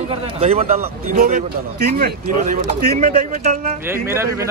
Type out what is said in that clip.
दही मत डालना, तीन में दही मत डालना। तीन में दही मत डालना। तीन में दही मत डालना। मेरा भी।